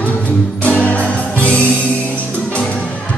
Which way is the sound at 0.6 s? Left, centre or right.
Left.